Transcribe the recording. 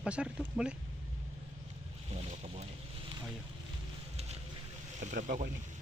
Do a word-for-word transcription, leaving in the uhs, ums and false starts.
Pasar itu boleh? Nggak ada buaya. Oh iya. Berapa kok ini?